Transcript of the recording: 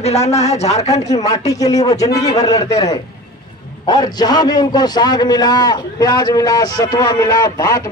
दिलाना है। झारखंड की माटी के लिए वो जिंदगी भर लड़ते रहे और जहां भी उनको साग मिला, प्याज मिला, सतुआ मिला, भात।